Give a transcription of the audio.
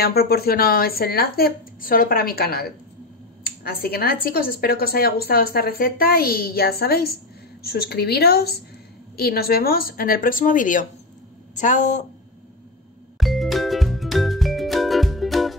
Han proporcionado ese enlace solo para mi canal. Así que nada, chicos, espero que os haya gustado esta receta y ya sabéis, suscribiros y nos vemos en el próximo vídeo. ¡Chao!